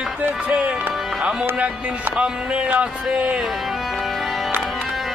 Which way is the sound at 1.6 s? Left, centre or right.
Right.